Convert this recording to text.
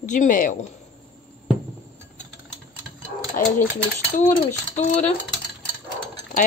De mel. Aí a gente mistura, mistura. Aí